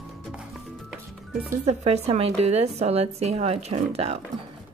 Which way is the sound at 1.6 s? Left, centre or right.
Right.